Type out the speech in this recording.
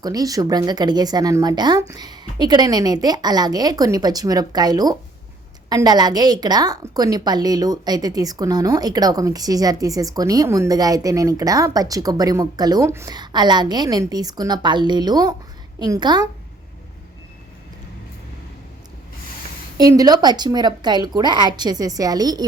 శుభ్రంగా కడిగేసాను అనమాట. ఇక్కడ నేనైతే అలాగే కొన్ని పచ్చిమిరపకాయలు అండ్ అలాగే ఇక్కడ కొన్ని పల్లీలు అయితే తీసుకున్నాను. ఇక్కడ ఒక మిక్సీ జార్ తీసేసుకొని ముందుగా అయితే నేను ఇక్కడ పచ్చి కొబ్బరి ముక్కలు, అలాగే నేను తీసుకున్న పల్లీలు, ఇంకా ఇందులో పచ్చిమిరపకాయలు కూడా యాడ్ చేసేసేయాలి.